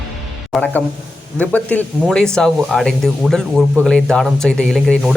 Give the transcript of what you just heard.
வணக்கம். விபத்தில் மூளை சாவு அடைந்து உடல் உறுப்புகளை தானம் செய்த இளைஞரின் உடல்.